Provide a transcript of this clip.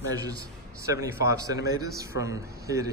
Measures 75 centimeters from here to